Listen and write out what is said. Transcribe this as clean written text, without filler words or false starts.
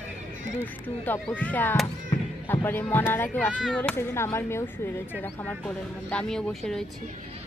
দুষ্টু, তপস্যা, তারপরে মনারা কেউ আসেনি বলে সেই জন্য আমার মেয়েও শুয়ে রয়েছে। দেখো আমার কোলের মধ্যে, আমিও বসে রয়েছি।